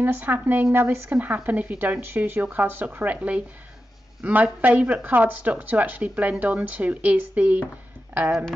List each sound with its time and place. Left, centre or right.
0.0 s speech: right